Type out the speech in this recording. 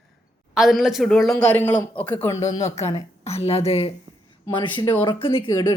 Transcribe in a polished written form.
അതിനുള്ള ചുടുവെള്ളവും കാര്യങ്ങളും ഒക്കെ കൊണ്ടുവന്ന് വെക്കാൻ. അല്ലാതെ മനുഷ്യന്റെ ഉറക്കം നീ കേട്.